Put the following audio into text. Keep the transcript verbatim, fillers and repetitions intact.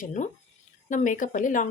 ನಮ್ಮ ಮೇಕಪ್ಪಲ್ಲಿ ಲಾಂಗ್.